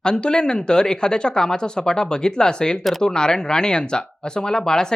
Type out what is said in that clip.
अंतुलेंनंतर एखाद्याच्या कामाचा सपाटा बघितला असेल तर तो नारायण राणे यांचा, असं मला बाळासाहेब.